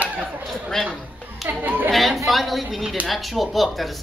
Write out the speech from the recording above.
Just randomly. And finally, we need an actual book that is